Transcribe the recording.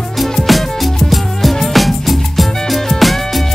(no speech)